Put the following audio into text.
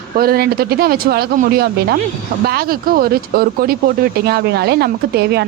ஒரு 2 தொட்டி தான் வச்சு வளர்க்க முடியும் அப்படின்னா பேகுக்கு ஒரு கொடி போட்டு விட்டீங்க அப்படின்னாலே நமக்கு தேவையான.